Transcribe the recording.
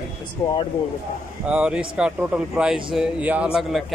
इसको 8 बोल देते हैं। और इसका टोटल प्राइस या अलग अलग?